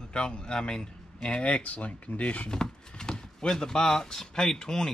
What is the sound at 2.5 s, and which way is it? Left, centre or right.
Speech, centre.